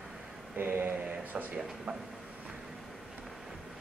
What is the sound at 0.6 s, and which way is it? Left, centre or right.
Mantra, right.